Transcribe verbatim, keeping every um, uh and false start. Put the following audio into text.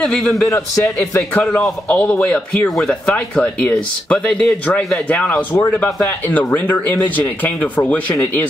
Have even been upset if they cut it off all the way up here where the thigh cut is, but they did drag that down. I was worried about that in the render image, and it came to fruition. It is